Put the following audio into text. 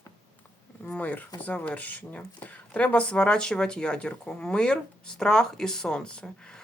Мир, завершення. Треба сворачувати ядерку. Мир, страх і сонце.